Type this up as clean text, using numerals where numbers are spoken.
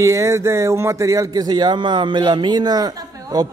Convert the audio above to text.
Y es de un material que se llama melamina o